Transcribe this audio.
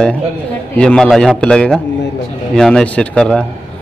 ये माला यहाँ पे लगेगा, यहाँ नहीं सेट कर रहा है।